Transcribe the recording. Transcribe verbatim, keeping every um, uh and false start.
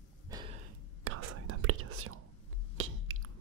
Grâce à une application qui